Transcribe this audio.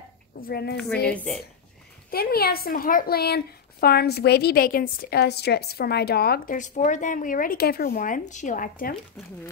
Renuzit. Then we have some Heartland Farms wavy bacon strips for my dog. There's 4 of them. We already gave her one. She liked them.